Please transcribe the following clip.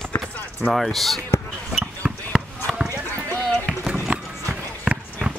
Nice.